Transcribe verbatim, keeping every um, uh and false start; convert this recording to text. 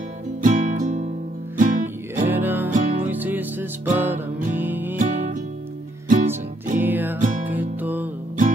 Y eran muy tristes para mí. Sentía que todo.